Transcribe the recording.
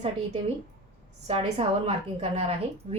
साठी इथे मी 6.5वर मार्किंग करणार आहे.